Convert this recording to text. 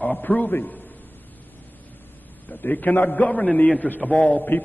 Are proving that they cannot govern in the interest of all people.